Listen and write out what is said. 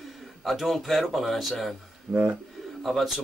I don't pair up on iSign. No. I've had some.